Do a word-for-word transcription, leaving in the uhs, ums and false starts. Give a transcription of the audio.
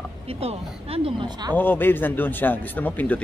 Ito, nandun ba siya? Oo, babes, nandun siya. Gusto mo pindutin?